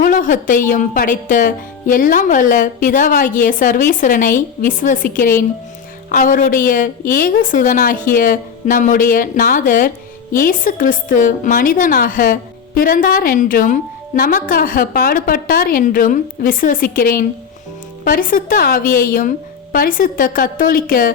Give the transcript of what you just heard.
பூலோகத்தையும் படைத்த எல்லாம் வல்ல பிதாவாகிய சர்வேசுரனை விசுவசிக்கிறேன். அவருடைய ஏகசுதனாகிய நம்முடைய நாதர் இயேசு கிறிஸ்து மனிதனாக பிறந்தார் என்றும் நமக்காக பாடுபட்டார் என்றும் விசுவசிக்கிறேன். பரிசுத்த ஆவியையும் பரிசுத்த கத்தோலிக்க